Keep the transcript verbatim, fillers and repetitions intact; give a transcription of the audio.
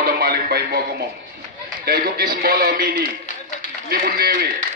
Maodo Malick Mbaye moo ko moom. Tey ku gis mbooloo mii nii ni mu néewee.